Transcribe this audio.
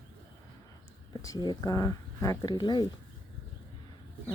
પછી એક હાકરી લઈ.